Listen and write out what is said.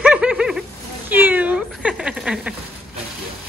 Cute. Thank you.